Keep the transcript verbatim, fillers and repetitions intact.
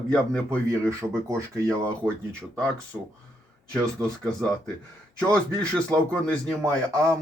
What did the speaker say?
Я б не повірив, щоби кошка їла охотничу таксу, чесно сказати. Чогось більше Славко не знімає. А.